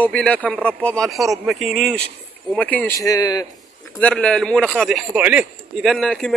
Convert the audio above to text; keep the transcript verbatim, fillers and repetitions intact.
بلا كان ربما الحروب ما كاينينش وما كاينش، يقدر المناخ غادي يحفظوا عليه. إذا كما.